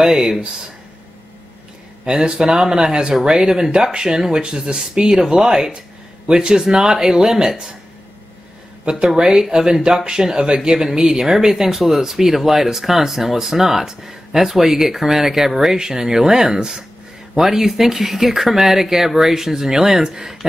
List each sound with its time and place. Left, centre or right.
2.0 s speech: right
8.8 s speech: right